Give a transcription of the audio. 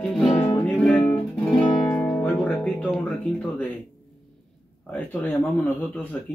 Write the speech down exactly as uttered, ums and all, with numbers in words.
Requinto disponible. Vuelvo, repito, un requinto de, a esto le llamamos nosotros requinto.